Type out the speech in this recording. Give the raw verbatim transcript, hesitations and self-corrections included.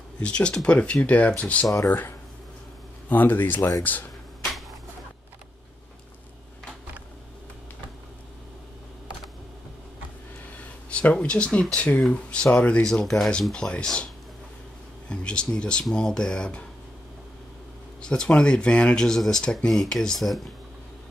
is just to put a few dabs of solder onto these legs. So we just need to solder these little guys in place, and we just need a small dab. So that's one of the advantages of this technique, is that